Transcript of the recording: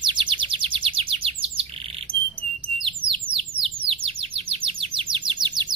(no speech)